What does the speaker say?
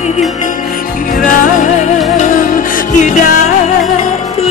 Tidak.